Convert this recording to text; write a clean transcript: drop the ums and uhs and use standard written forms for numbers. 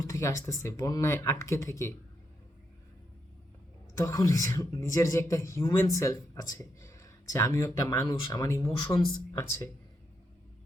থেকে আসতেছে, বন্যায় আটকে থেকে, তখন নিজের নিজের যে একটা হিউম্যান সেলফ আছে, যে আমিও একটা মানুষ, আমার ইমোশনস আছে।